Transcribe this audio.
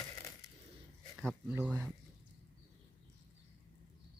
ครับโรยครับ